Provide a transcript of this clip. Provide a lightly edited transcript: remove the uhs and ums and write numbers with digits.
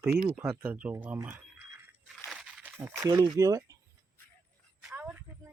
ભર્યું ખાતર જોવું આમાં. આ ખેડૂ કહેવાય. આવડતું જ.